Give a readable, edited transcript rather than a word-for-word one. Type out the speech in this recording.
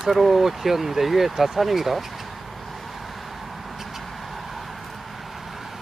새로 지었는데 이게 다 산인가?